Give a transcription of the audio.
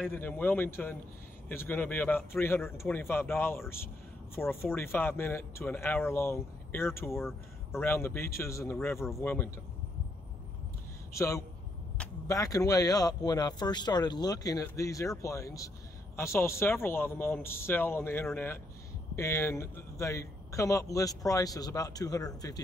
In Wilmington is going to be about $325 for a 45-minute to an hour-long air tour around the beaches and the river of Wilmington. So back and way up, when I first started looking at these airplanes, I saw several of them on sale on the internet, and they come up list prices about $250.